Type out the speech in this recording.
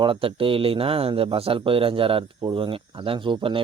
சோளத்தட்டு இல்லைன்னா இந்த மசால் பயிர் 5-6 அறுத்து போடுவாங்க. அதாங்க சூப்பர்.